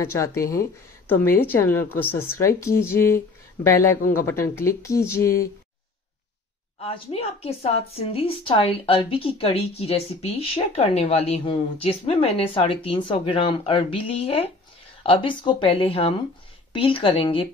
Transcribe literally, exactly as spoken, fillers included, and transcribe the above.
चाहते हैं तो मेरे चैनल को सब्सक्राइब कीजिए, बेल आइकन का बटन क्लिक कीजिए। आज मैं आपके साथ सिंधी स्टाइल अरबी की कड़ी की रेसिपी शेयर करने वाली हूँ, जिसमें मैंने साढ़े तीन सौ ग्राम अरबी ली है। अब इसको पहले हम पील करेंगे।